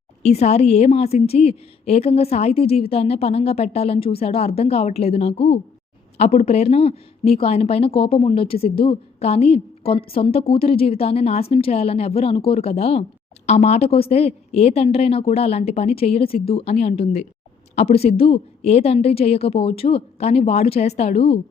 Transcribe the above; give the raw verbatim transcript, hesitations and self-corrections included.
ఈసారి ఏం ఆశించి ఏకంగా సాహితీ జీవితాన్నే పణంగా పెట్టాలని చూశాడో అర్థం కావట్లేదు నాకు. అప్పుడు ప్రేరణ, నీకు ఆయన పైన కోపం ఉండొచ్చు సిద్ధు, కానీ సొంత కూతురి జీవితాన్ని నాశనం చేయాలని ఎవ్వరు అనుకోరు కదా. ఆ మాటకొస్తే ఏ తండ్రైనా కూడా అలాంటి పని చెయ్యడు సిద్ధు అని అంటుంది. అప్పుడు సిద్ధు, ఏ తండ్రి చెయ్యకపోవచ్చు కానీ వాడు చేస్తాడు.